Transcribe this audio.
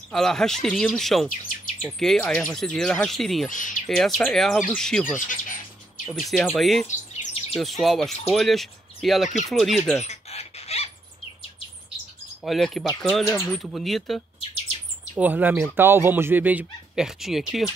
Olha lá, rasteirinha no chão, ok? A erva cidreira rasteirinha. Essa é a arbustiva. Observa aí, pessoal, as folhas e ela aqui florida. Olha que bacana, muito bonita. Ornamental, vamos ver bem de pertinho aqui.